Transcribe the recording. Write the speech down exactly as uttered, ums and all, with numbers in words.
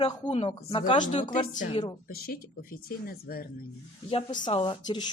Рахунок на каждую Звернутися, квартиру. Пишіть офіційне звернення. Я писала.